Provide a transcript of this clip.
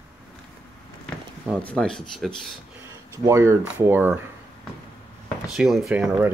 Oh, it's nice. It's wired for ceiling fan already.